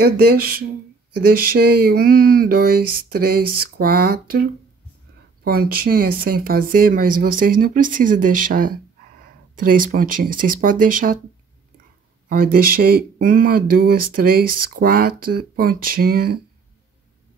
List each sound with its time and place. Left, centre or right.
0.0 s speech: right
12.3 s speech: right